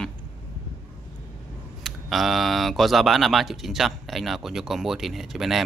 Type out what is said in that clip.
Có giá bán là 3.900.000. Anh nào có nhu cầu mua thì liên hệ cho bên em.